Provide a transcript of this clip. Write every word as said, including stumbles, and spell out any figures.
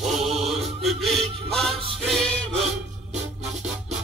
Hoor publiek maar schreeuwen.